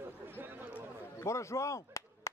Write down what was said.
Bora, João!